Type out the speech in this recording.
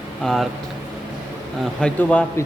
আর হয়তোবা।